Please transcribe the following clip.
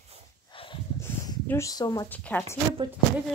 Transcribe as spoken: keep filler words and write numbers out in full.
There's so much cats here, but today.